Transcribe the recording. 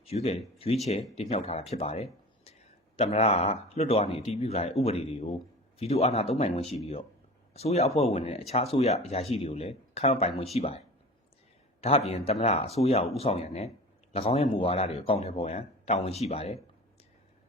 ရွေးချယ်တင်မြှောက်ထားတာဖြစ်ပါတယ်။သမ္မတကလွှတ်တော်ကနေအတည်ပြုထားတဲ့ဥပဒေတွေကိုဗီတိုအာဏာသုံးပိုင်ခွင့်ရှိပြီးတော့အစိုးရအဖွဲ့ဝင်တွေနဲ့အခြားအစိုးရအရာရှိတွေကိုလည်းခန့်အပ်ပိုင်ခွင့်ရှိပါတယ်။ဒါ့အပြင်သမ္မတကအစိုးရကိုဦးဆောင်ရန်နဲ့၎င်းရဲ့မူဝါဒတွေကိုအကောင်အထည်ဖော်ရန်တာဝန်ရှိပါတယ်။